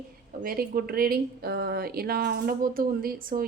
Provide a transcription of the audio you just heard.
Very good reading ఇలా ఉండబోతూ ఉంది. So.